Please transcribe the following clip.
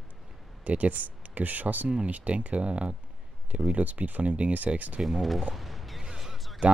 Der hat jetzt geschossen und ich denke, der Reload Speed von dem Ding ist ja extrem hoch. Da.